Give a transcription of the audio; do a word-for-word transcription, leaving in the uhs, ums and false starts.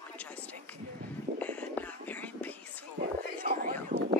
Majestic and uh, very peaceful, ethereal.